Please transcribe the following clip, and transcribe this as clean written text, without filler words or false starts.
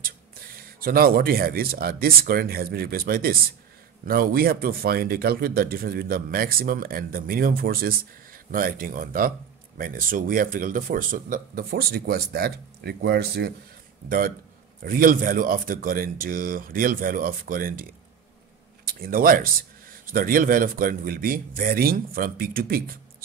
So now what we have is this current has been replaced by this. Now we have to calculate the difference between the maximum and the minimum forces now acting on the magnet. So we have to calculate the force. So the force requires the real value of the current, real value of current in the wires. So the real value of current will be varying from peak to peak.